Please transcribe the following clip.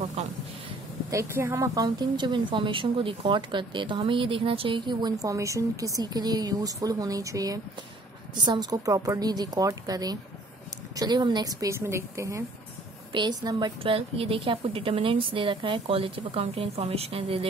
Account. देखिए, हम accounting जब इंफॉर्मेशन को रिकॉर्ड करते हैं तो हमें ये देखना चाहिए कि वो इन्फॉर्मेशन किसी के लिए यूज़फुल होनी चाहिए, जिससे हम उसको प्रॉपरली रिकॉर्ड करें। चलिए हम नेक्स्ट पेज में देखते हैं, पेज नंबर 12। ये देखिए आपको डिटर्मिनेंट्स दे रखा है quality of accounting information and.